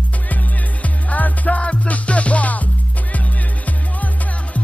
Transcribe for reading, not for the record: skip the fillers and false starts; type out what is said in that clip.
And time to step up.